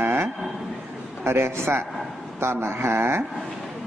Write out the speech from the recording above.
រសៈតណ្ហា។